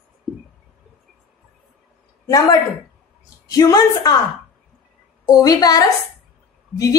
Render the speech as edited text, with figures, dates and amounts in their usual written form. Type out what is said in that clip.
Number 2, humans are oviparous,